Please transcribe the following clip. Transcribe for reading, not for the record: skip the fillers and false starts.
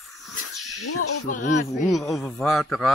Roer over Roer over Vaart.